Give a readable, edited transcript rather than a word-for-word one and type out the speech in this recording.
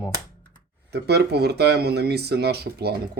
Тепер повертаємо на місце нашу планку.